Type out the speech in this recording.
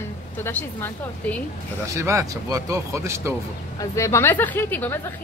תודה שהזמנת אותי. תודה שבאת, שבוע טוב, חודש טוב. אז במה זכיתי? במה זכיתי?